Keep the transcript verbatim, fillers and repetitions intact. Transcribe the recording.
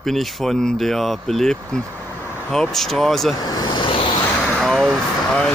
Bin ich von der belebten Hauptstraße auf